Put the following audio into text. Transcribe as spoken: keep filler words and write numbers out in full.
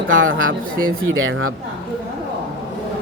เก้าครับเส้นสีแดงครับ